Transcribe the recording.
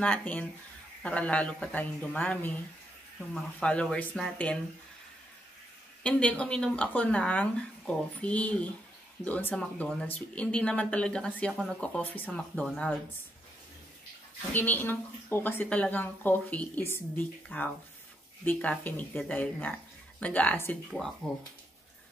Natin para lalo pa tayong dumami yung mga followers natin. And then, uminom ako ng coffee doon sa McDonald's. Hindi naman talaga kasi ako nagko-coffee sa McDonald's. Ang iniinom ko po kasi talagang coffee is decaf. Decaffeinated dahil nga nag-a-acid po ako.